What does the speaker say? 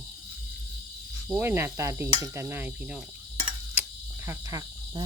โอ้ย หน้าตาดีเป็นตาหน่ายพี่น้อง คักๆ